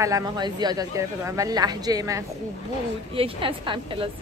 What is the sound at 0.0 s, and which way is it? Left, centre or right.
A woman's voice, centre.